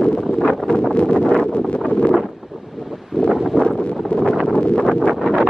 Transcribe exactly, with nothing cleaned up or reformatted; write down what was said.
(no speech)